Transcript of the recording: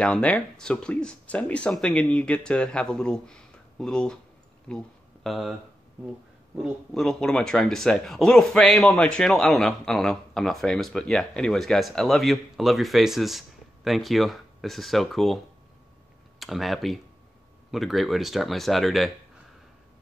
Down there. So please send me something and you get to have a little, what am I trying to say? A little fame on my channel. I don't know. I'm not famous, but yeah. Anyways, guys, I love you. I love your faces. Thank you. This is so cool. I'm happy. What a great way to start my Saturday.